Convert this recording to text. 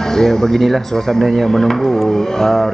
Ya, beginilah suasananya menunggu.